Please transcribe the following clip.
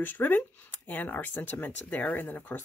Ruched ribbon and our sentiment there. And then of course